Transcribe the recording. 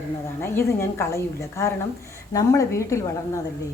വരുന്നതാണ്. ഇത് ഞാൻ കളയൂല, കാരണം നമ്മളെ വീട്ടിൽ വളർന്നതല്ലേ.